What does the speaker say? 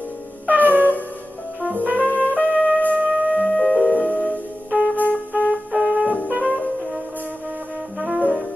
(no speech)